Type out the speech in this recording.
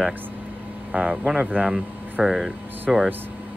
One of them for source.